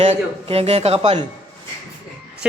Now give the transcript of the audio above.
Kaya ganyan kakapal.